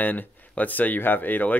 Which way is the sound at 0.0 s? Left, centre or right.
Left.